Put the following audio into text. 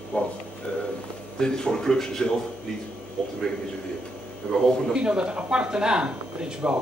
Want dit is voor de clubs zelf niet op te brengen in zijn geheel. En we hopen dat... Een wat aparte naam, Prins.